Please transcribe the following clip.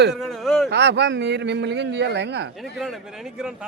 కాపా మీరు మిమ్మల్ని ఏం చేయాలి ఇంకా?